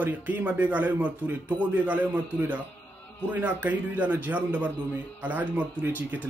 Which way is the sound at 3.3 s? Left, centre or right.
Right.